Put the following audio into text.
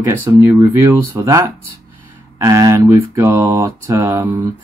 Get some new reveals for that. And we've got